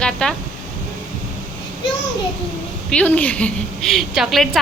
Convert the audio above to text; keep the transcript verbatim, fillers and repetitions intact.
आता? पिऊन घेतली मी. पिऊन घे चॉकलेट.